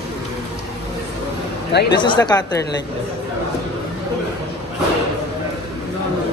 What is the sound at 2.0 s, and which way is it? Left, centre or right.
Speech, centre.